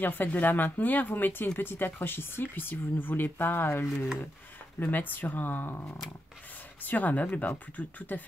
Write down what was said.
En fait de la maintenir, vous mettez une petite accroche ici, puis si vous ne voulez pas le mettre sur un meuble, ben, vous pouvez tout à fait.